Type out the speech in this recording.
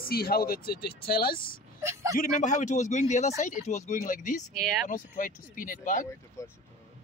See how the tell us. Do you remember how it was going the other side? It was going like this. Yeah. You can also try to spin it back. Wait to flush the toilet.